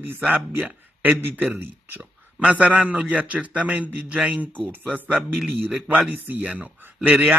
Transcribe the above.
Di sabbia e di terriccio, ma saranno gli accertamenti già in corso a stabilire quali siano le reali.